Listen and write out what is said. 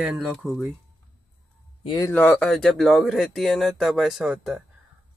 Unlock हो गई। ये लॉक जब लॉक रहती है ना तब ऐसा होता है।